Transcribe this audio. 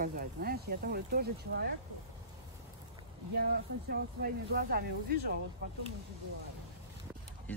Сказать, знаешь, я тоже человек, я сначала своими глазами увижу, а вот потом уже говорю.